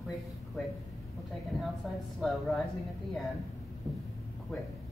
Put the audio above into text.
Quick, quick. We'll take an outside slow, rising at the end. Quick.